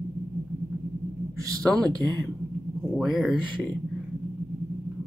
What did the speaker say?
She's still in the game. Where is she?